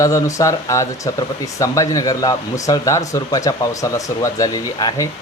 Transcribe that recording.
अंदाजानुसार आज छत्रपती संभाजीनगरला मुसळधार स्वरूपाच्या पावसाला सुरुवात झालेली आहे.